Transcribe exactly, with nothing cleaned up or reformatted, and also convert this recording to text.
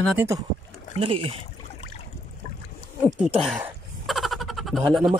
Natin to. Dali. Oh, puta. Bahala na.